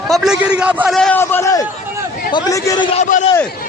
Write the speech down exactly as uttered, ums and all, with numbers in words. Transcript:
Public hearing ఆపాలి, ఆపాలి. Public hearing ఆపాలి.